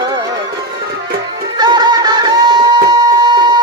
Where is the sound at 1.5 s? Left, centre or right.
Centre.